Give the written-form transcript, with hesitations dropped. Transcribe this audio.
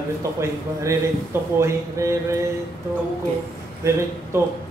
Retokohin ko, reretokohin, reretoko, reretok.